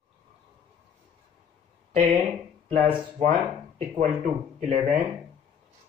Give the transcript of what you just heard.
10 plus 1 equal to 11.